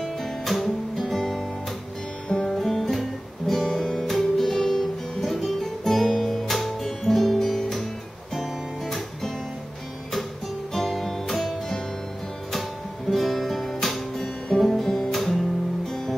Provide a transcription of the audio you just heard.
(no speech)